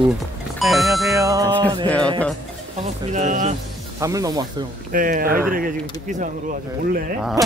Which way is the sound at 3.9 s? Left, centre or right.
Centre.